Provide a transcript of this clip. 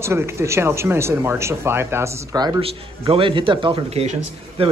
It's going to the channel tremendously to March to 5,000 subscribers. Go ahead and hit that bell for notifications. That